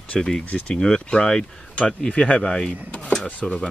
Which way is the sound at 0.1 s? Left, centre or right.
Centre.